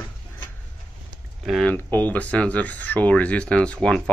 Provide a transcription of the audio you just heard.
And all the sensors show resistance